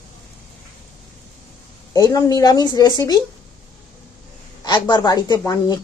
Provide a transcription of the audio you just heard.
এইরকম নিরামিষ রেসিপি একবার বাড়িতে বানিয়ে।